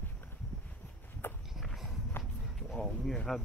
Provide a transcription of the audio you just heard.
Wow, mira.